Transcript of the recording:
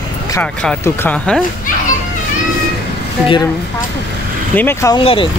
खा खा तू खा। हाँ गिर नहीं, मैं खाऊंगा रे।